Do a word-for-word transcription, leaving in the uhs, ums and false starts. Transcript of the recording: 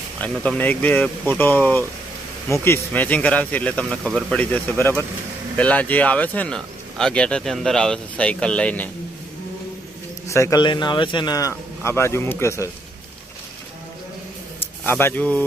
એનું તમને એક બે ફોટો મૂકીશ, મેચિંગ કરાવશે એટલે તમને ખબર પડી જશે, બરાબર? પહેલાં જે આવે છે ને, આ ગેટેથી અંદર આવે છે સાયકલ લઈને, સાયકલ લઈને આવે છે ને, આ બાજુ મૂકે છે, આ બાજુ.